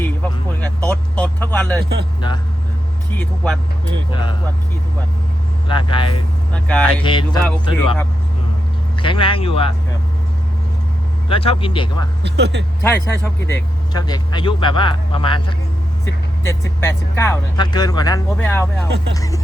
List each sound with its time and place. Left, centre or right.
0.0 s vehicle: centre
2.2 s speech: centre
3.2 s speech: centre
5.6 s speech: centre
6.5 s speech: centre
6.8 s speech: centre
11.3 s speech: centre
12.2 s speech: right
12.8 s speech: centre